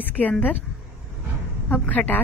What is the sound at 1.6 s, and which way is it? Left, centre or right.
Speech, left.